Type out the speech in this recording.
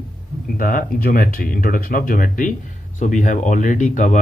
The geometry, introduction of geometry. So we have already covered.